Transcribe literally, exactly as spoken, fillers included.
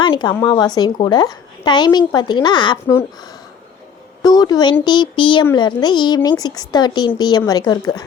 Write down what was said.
அன்றைக்கி அமாவாசையும் கூட. டைமிங் பார்த்திங்கன்னா afternoon two twenty பிஎம்லேருந்து evening six thirteen PM வரைக்கும் இருக்குது.